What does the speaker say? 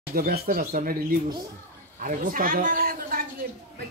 ব্যস্ত ব্যস্ত আমরা রেডি করছি। আরেক বস্তা তো।